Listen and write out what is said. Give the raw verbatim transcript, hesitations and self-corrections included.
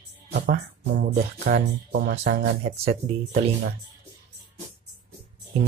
apa memudahkan pemasangan headset di telinga. Ini.